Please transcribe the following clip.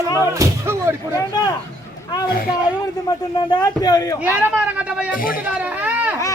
ஏண்டா, அவளுக்கு அழுவுறது மட்டும்தான்டா தெரியும். ஏறமாரம் கட்டவன் என் வீட்டுக்காரன்.